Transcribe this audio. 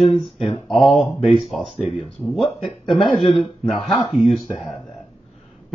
In all baseball stadiums. What? Imagine, now hockey used to have that.